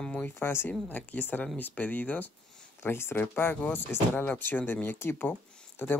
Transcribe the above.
Muy fácil. Aquí estarán mis pedidos, registro de pagos, estará la opción de mi equipo, donde